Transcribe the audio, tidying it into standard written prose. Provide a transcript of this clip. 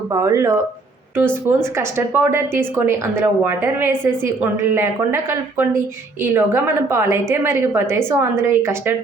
బౌల్లో 2 spoons custard powder తీసుకొని అందులో వాటర్ వేసేసి ఉండలు లేకుండా కలుపుకోండి. ఈలోగా మన పాలైతే మరిగిపోతాయి. సో అందులో ఈ కస్టర్డ్